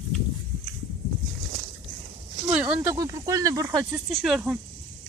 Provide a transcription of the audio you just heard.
Ой, он такой прикольный, бархатистый сверху.